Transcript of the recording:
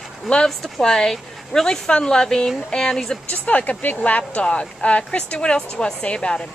Loves to play, really fun-loving, and he's just like a big lap dog. Kristen, what else do you want to say about him?